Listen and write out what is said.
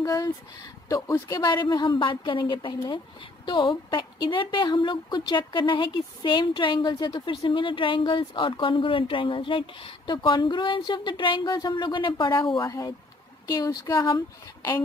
तो उसके बारे में हम बात करेंगे पहले। तो इधर पे हम लोग को चेक करना है कि सेम ट्रायंगल्स है तो फिर सिमिलर ट्रायंगल्स और congruent triangles, right. तो congruency of the triangles हम लोगों ने पढ़ा हुआ है कि उसका हम